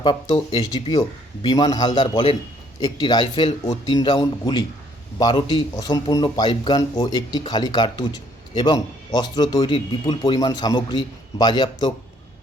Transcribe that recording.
ভারপ্রাপ্ত এসডিপিও বিমান হালদার বলেন, একটি রাইফেল ও 3 রাউন্ড গুলি, 12টি অসম্পূর্ণ পাইপগান ও একটি খালি কার্তুজ এবং অস্ত্র তৈরির বিপুল পরিমাণ সামগ্রী বাজেয়াপ্ত।